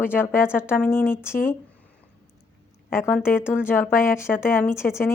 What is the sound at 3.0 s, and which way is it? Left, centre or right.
Speech, centre.